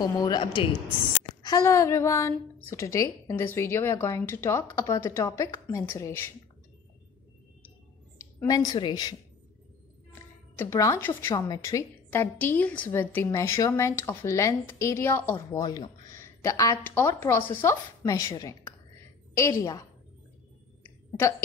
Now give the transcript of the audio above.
For more updates. Hello everyone. So today in this video we are going to talk about the topic mensuration. Mensuration, the branch of geometry that deals with the measurement of length, area or volume, the act or process of measuring. Area. The